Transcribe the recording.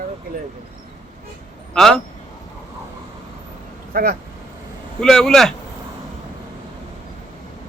हा. सांगा. उलय उलय.